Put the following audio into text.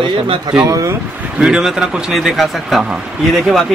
मैं थका हुआ हूँ, वीडियो में इतना कुछ नहीं दिखा सकता। हाँ। ये देखिए बाकी।